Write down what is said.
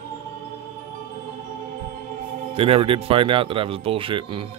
They never did find out that I was bullshitting.